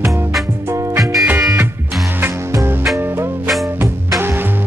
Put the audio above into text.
(no speech)